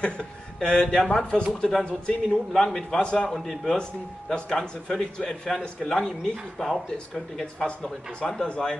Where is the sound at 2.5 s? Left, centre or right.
Centre.